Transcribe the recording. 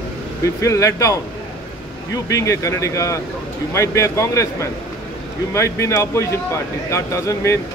We feel let down. You being a Kannadiga, you might be a congressman, you might be in an opposition party. That doesn't mean.